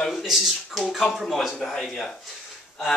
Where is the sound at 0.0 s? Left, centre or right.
Centre.